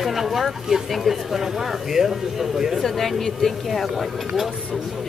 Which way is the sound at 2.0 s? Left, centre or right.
Right.